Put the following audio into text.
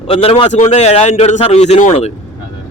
1.5 മാസം കൊണ്ട് 7000 രൂപ സർവീസിന് പോണത്.